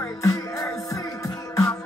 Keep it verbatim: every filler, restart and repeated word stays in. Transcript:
E A C.